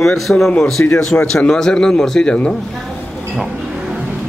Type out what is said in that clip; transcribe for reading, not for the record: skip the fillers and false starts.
Comer solo morcilla Soacha, no hacernos morcillas, ¿no? No.